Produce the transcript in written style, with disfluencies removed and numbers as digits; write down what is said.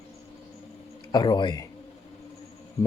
อร่อย